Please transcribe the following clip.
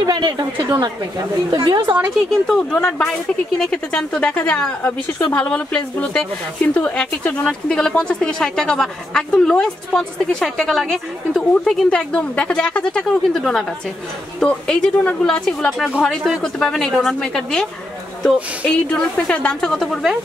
ব্র্যান্ডের এটা হচ্ছে ডোনাট মেকার। তো ভিউয়ার্স, অনেকেই কিন্তু ডোনাট বাইরে থেকে কিনে খেতে চান, তো দেখা যায় বিশেষ করে ভালো ভালো প্লেসগুলোতে কিন্তু এক একটা ডোনাট কিনতে গেলে 50 থেকে 60 টাকা বা একদম লোয়েস্ট 50 থেকে 60 টাকা লাগে, কিন্তু ঊর্ধ্বে কিন্তু একদম দেখা যায় 1000 টাকারও কিন্তু ডোনাট আছে। তো এই যে ডোনাটগুলো আছে এগুলো আপনার ঘরেই তৈরি করতে পারবেন এই ডোনাট মেকার দিয়ে। তো এই ডোনাট মেকারের দামটা কত পড়বে?